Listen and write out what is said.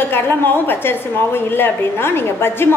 கடலை மாவும் பச்சரிசி மாவும் இல்லை அப்படின்னா நீங்கள் பஜ்ஜி.